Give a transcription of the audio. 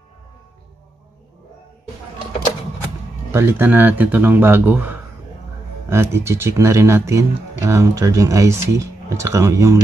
Palitan na natin ito ng bago at i-check na rin natin ang charging IC at saka yung